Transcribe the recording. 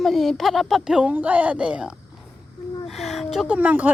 어머니 팔 아파 병원 가야 돼요. 조금만.